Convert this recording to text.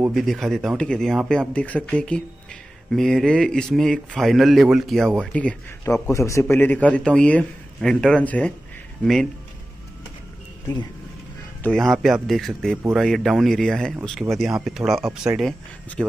वो भी दिखा देता हूँ, ठीक है। तो यहाँ पे आप देख सकते हैं कि मेरे इसमें एक फाइनल लेवल किया हुआ है, ठीक है। तो आपको सबसे पहले दिखा देता हूँ, ये एंट्रेंस है मेन, ठीक है। तो यहाँ पे आप देख सकते हैं पूरा ये डाउन एरिया है, उसके बाद यहाँ पे थोड़ा अप साइड है, उसके बाद।